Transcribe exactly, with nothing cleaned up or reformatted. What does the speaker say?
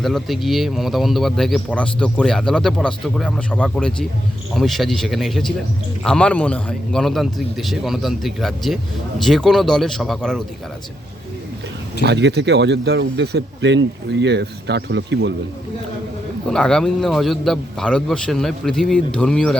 আদালতে গিয়ে মমতা বন্দ্যোপাধ্যায়কে পরাস্ত করে, আদালতে পরাস্ত করে আমরা সভা করেছি। অমিত শাহজি সেখানে এসেছিলেন। আমার মনে হয় গণতান্ত্রিক দেশে, গণতান্ত্রিক রাজ্যে যে কোনো দলের সভা করার অধিকার আছে। আজকে থেকে অযোধ্যার উদ্দেশ্যে প্লেন ইয়ে স্টার্ট হলো, কি বলবেন? দেখুন, আগামী দিনে অযোধ্যা ভারতবর্ষের নয়, পৃথিবীর ধর্মীয়।